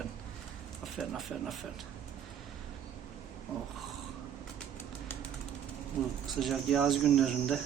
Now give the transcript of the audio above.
Aferin, aferin, aferin. Oh. Bu sıcak yaz günlerinde.